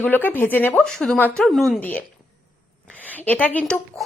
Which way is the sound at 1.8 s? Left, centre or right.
Left.